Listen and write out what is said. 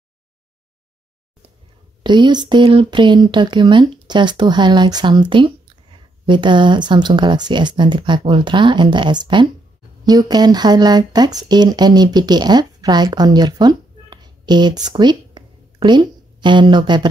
Do you still print document just to highlight something? With the Samsung Galaxy S25 Ultra and the S Pen, you can highlight text in any PDF right on your phone. It's quick, clean, and no paper.